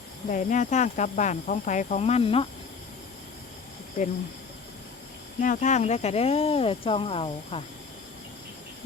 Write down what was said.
ได้แนวทางกลับบ้านของไผของมันเนาะ เป็น แนวทางได้อค่ะเด้อจองเอาค่ะ